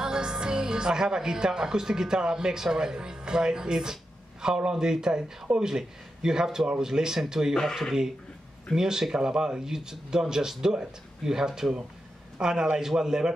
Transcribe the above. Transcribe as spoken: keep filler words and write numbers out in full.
I have a guitar, acoustic guitar mix already, right? It's how long did it take? Obviously, you have to always listen to it. You have to be musical about it. You don't just do it. You have to analyze what level.